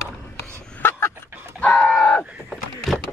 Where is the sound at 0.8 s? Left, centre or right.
Left.